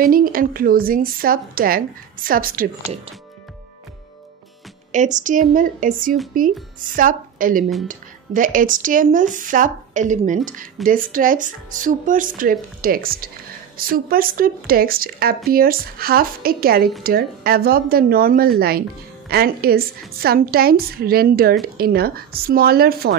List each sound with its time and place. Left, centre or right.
0.0 s speech: right
4.9 s a woman's voice: right